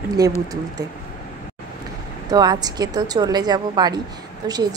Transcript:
লেবু তুলতে। তো আজকে তো চলে যাব বাড়ি, তো সেই।